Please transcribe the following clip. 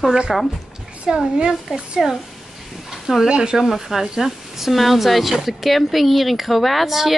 Zo lekker. Zo lekker zo. Zo lekker zomerfruit, hè? Het is een maaltijdje op de camping hier in Kroatië.